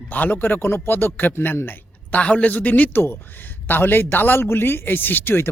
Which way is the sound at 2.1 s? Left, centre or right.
Left.